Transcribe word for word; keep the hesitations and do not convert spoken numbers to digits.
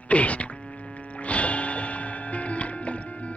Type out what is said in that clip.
Please.